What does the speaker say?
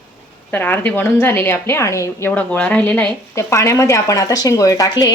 तर अर्धे बनून झालेले आपले आणि एवढा गोळा राहिलेला आहे. त्या पाण्यामध्ये आपण आता शेंगोळे टाकले.